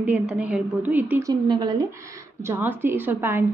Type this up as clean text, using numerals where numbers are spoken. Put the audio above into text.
ಅಂತಲೇ ಹೇಳ್ಬೋದು. ಇತ್ತೀಚಿನ ದಿನಗಳಲ್ಲಿ ಜಾಸ್ತಿ ಸ್ವಲ್ಪ.